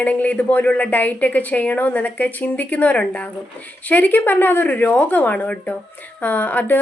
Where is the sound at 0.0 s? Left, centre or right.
Left.